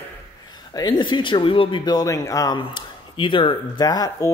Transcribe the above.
In the future, we will be building either that